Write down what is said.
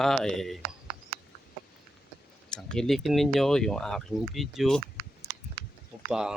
Eh, tangkilikin ninyo yung aking video upang